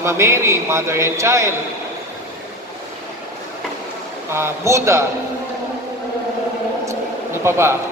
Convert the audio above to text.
Mary, Mother and Child. Buddha. Ano pa ba?